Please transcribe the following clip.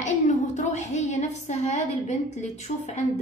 انه تروح هي نفسها هذه البنت اللي تشوف عند.